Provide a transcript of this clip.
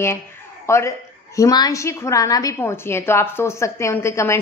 हैं और हिमांशी खुराना भी पहुंची हैं। तो आप सोच सकते हैं उनके कमेंट्स।